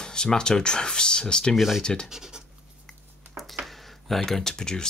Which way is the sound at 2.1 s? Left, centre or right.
Centre.